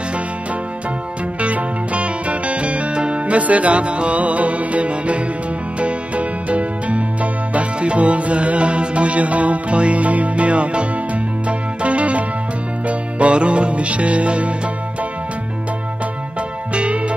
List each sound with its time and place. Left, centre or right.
1.4 s music: right
3.3 s music: right
16.7 s music: right